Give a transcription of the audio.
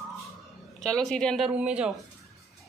चलो सीधे अंदर रूम में जाओ।